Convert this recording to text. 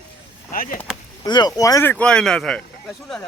આજે. લ્યો, ઓયથી કોઈ ના થાય. શું ના થાય?